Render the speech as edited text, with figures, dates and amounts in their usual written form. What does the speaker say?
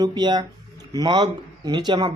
રૂપિયા. મગ નીચેમાં.